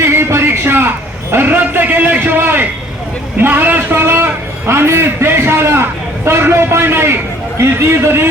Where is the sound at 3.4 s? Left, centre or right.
Right.